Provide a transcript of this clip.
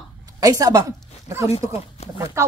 Ay, saba. Nakaw dito ka. Nakaw.